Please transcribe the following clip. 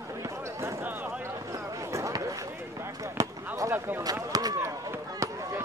I like coming up.